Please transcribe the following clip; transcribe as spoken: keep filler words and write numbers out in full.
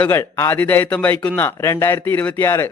ആതിഥേയത്വം വഹിക്കുന്ന രണ്ടായിരത്തി ഇരുപത്തിയാറ്.